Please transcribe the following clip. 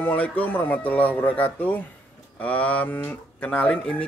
Assalamualaikum warahmatullahi wabarakatuh. Kenalin, ini